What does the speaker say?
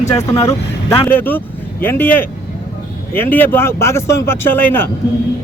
చేస్తున్నారు. దాని లేదు. ఎన్డీఏ భాగస్వామి పక్షాలైన.